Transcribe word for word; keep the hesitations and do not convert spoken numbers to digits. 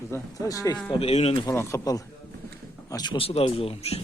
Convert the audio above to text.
Burada. Tabii şey tabii evin önü falan kapalı. Açık olsa daha güzel olmuş.